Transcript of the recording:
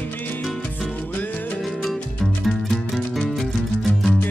Mim sou eu.